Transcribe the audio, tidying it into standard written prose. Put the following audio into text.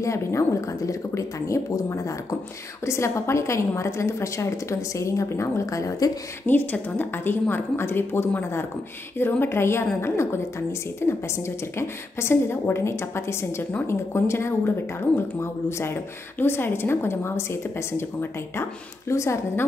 அப்படின்னா உங்களுக்கு அதில் இருக்கக்கூடிய தண்ணியே போதுமானதாக இருக்கும். ஒரு சில பப்பாளிக்காய் நீங்கள் மரத்துலேருந்து ஃப்ரெஷ்ஷாக எடுத்துகிட்டு வந்து செய்கிறீங்க அப்படின்னா உங்களுக்கு அதில் வந்து நீர் சத்து வந்து அதிகமாக இருக்கும், அதுவே போதுமானதாக இருக்கும். இது ரொம்ப ட்ரையாக இருந்ததுனால நான் கொஞ்சம் தண்ணி சேர்த்து நான் பிசைஞ்சு வச்சுருக்கேன். பிசைஞ்சதை உடனே சப்பாத்தி செஞ்சிடணும். நீங்கள் கொஞ்ச நேரம் ஊற விட்டாலும் உங்களுக்கு மாவு லூஸ் ஆகிடும். லூஸ் ஆகிடுச்சுன்னா கொஞ்சம் மாவு சேர்த்து பிசைஞ்சுக்கோங்க டைட்டாக. லூஸாக இருந்ததுன்னா.